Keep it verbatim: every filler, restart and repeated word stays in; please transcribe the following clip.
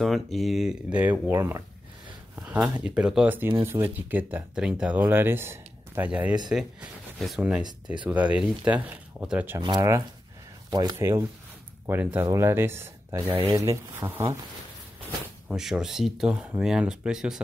Y de Walmart. Ajá, y, pero todas tienen su etiqueta, treinta dólares, talla S. Es una este, sudaderita, otra chamarra, White Hell, cuarenta dólares, talla L, ajá. Un shortcito, vean los precios.